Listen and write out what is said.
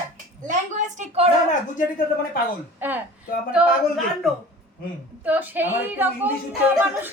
Language ঠিক করো। না না, গুজরাটিতে তো মানে পাগল। হ্যাঁ, তো আমার পাগল গান্ড। তো সেই রকম মানুষ।